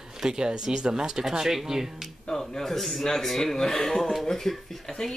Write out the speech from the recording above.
Because he's the master I tricked you. Oh no, this is not going anywhere. I think.